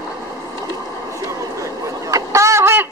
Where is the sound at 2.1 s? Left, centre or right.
Right.